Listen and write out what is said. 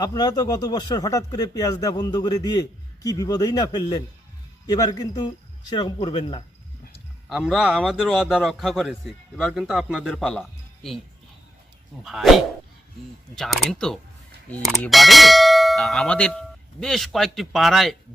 আপনারা তো গত বছর হঠাৎ করে পেঁয়াজ দেওয়া বন্ধ করে দিয়ে কি বিপদেই না ফেললেন, এবার কিন্তু সেরকম করবেন না। আমরা আমাদের ওয়াদা রক্ষা করেছি, এবার কিন্তু আপনাদের পালা। এই ভাই, জানেন তো, এবারে আমাদের বেশ কয়েকটি পাড়ায়।